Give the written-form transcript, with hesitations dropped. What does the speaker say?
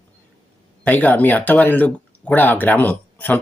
పైగా మీ అత్తవారిల్లు కూడా ఆ గ్రామం. సొంత.